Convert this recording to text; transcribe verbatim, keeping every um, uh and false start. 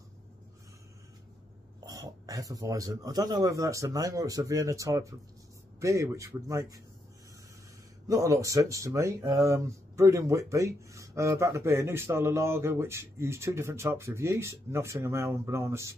Hot Hefeweizen. I don't know whether that's the name or it's a Vienna type of beer, which would make not a lot of sense to me. Um, brewed in Whitby. Uh, about the beer, new style of lager, which used two different types of yeast, Nottingham Ale and Banana.